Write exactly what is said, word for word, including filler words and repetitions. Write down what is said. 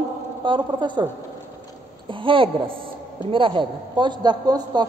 para o professor. Regras. Primeira regra, pode dar quantos toques